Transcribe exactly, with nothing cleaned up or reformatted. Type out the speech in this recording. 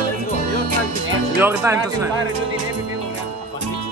Your time to shine. Pare ljudi ne bi bilo u redu.